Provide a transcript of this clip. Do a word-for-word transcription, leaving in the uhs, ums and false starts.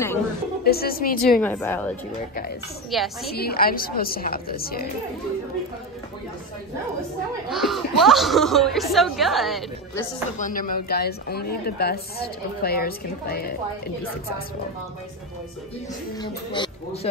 This is me doing my biology work, guys. Yes. See, I'm supposed to have this here. Whoa, you're so good. This is the blender mode, guys. Only the best of players can play it and be successful. So.